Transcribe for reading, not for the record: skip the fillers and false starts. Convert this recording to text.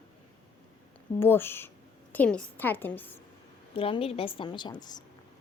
Boş, temiz, tertemiz duran bir beslenme çantası.